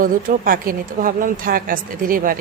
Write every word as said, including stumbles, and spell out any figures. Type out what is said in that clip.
দুটো পাকেনি, তো ভাবলাম থাক আস্তে ধীরে বাড়ি।